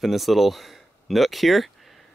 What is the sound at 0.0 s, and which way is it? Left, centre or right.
Speech, centre.